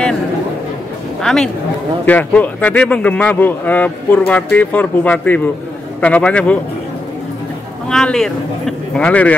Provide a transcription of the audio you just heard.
Amin. Ya, Bu, tadi menggema Bu, Purwati for Bupati, Bu. Tanggapannya, Bu? Mengalir. Mengalir ya.